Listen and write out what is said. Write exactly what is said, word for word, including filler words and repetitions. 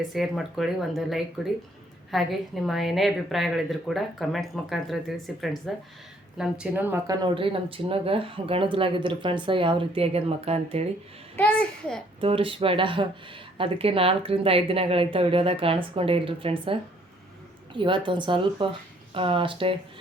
Share ಮಾಡ್ಕೊಳ್ಳಿ, ಒಂದು like ಕೊಡಿ. ಹಾಗೆ ನಿಮ್ಮ ಏನೇ ಅಭಿಪ್ರಾಯಗಳಿದ್ರು ಕೂಡ ಕಮೆಂಟ್ ಮುಖಾಂತರ ತಿಳಿಸಿ ಫ್ರೆಂಡ್ಸ. ನಮ್ಮ ಚಿನ್ನನ ಮಕ ನೋಡ್ರಿ, ನಮ್ಮ ಚಿನ್ನಗ ಗಣದಲಾಗಿದ್ರು ಫ್ರೆಂಡ್ಸ, ಯಾವ ರೀತಿ ಆಗ್ಯದ ಮಕ ಅಂತೇಳಿ. ತೋರಿಸ್ಬೇಡ. ಅದಕ್ಕೆ ನಾಲ್ಕರಿಂದ ಐದು ದಿನಗಳೈತ ವಿಡಿಯೋದಾಗ ಕಾಣಿಸ್ಕೊಂಡೇ ಇಲ್ರಿ ಫ್ರೆಂಡ್ಸ. ಇವತ್ತೊಂದು ಸ್ವಲ್ಪ ಅಷ್ಟೇ.